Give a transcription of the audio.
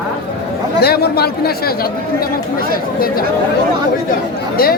দে, আমার মাল কিনা শেষ, আর দু তিনটা মাল কিনা শেষ। দে, যা। দে।